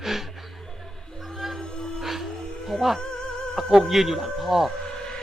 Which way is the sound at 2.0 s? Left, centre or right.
Centre.